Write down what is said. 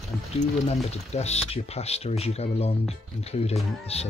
And do remember to dust your pasta as you go along, including the